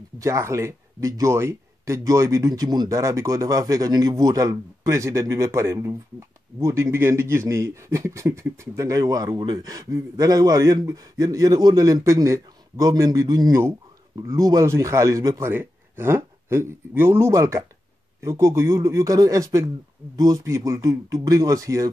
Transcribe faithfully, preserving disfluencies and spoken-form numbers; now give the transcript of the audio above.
jaaxle, di jooy, te jooy bi duñ ci mun dara, bi ko dafa fekk ñu ngi votal président bi ba pare. Voting bi ngeen di gis nii, da ngay waaru bu da ngay waaru. yéen yéen yéen óor na leen peg ne government bi duñ ñëw luubal suñ xaalis ba pare. Ah, yow luubalkat yow kooku, you you cannot expect those people to to bring us here.